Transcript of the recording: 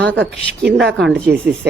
కిష్కింధాకాండ చేసేసాడు.